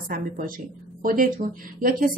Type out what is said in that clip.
هم میپاشین؟ خودتون یا کسی.